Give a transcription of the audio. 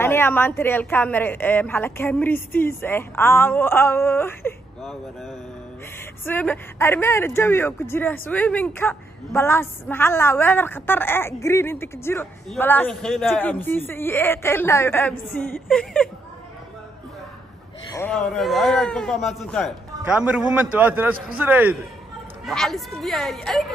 Anigaa maanta real camera, maxaa la cameristiisa ah, aawo aawo. Swimming armahana jawi oo ku jira swimmingka, plus maxaa la weather khatar ah, green inta ka jiro, plus chickenkiisa iyo ee qeylnayo aamsiiye. Camera woman waa tira isku sireyd. Maxaa la isku diyaariyey adiga?